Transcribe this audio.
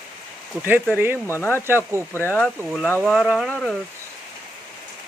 कुठेतरी मनाच्या कोपऱ्यात ओलावा राहणारच.